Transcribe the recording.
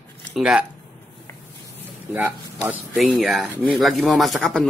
Nggak posting ya. Ini lagi mau masak apa?